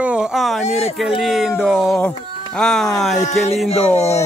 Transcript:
Ay, mire qué lindo. Ay, qué lindo.